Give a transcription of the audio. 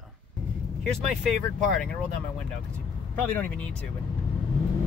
Here's my favorite part. I'm gonna roll down my window because you probably don't even need to, but.